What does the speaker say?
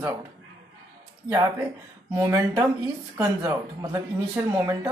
यहाँ पे momentum is conserved, मतलब इनिशियल मोमेंटम।